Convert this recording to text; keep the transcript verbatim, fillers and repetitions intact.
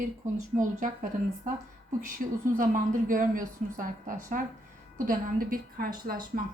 Bir konuşma olacak aranızda. Bu kişiyi uzun zamandır görmüyorsunuz arkadaşlar. Bu dönemde bir karşılaşma.